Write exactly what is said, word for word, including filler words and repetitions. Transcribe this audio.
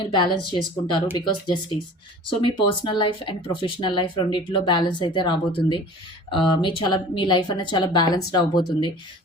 మీరు బ్యాలెన్స్ చేసుకుంటారు because justice. So me personal life and professional life రెండింటిలో balance అయితే రాబోతుంది. మీరు చాలా మీ లైఫ్ అనేది చాలా బ్యాలెన్స్డ్ అవబోతుంది.